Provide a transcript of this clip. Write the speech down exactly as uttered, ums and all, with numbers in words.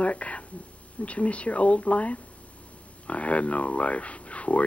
York. Don't you miss your old life? I had no life before.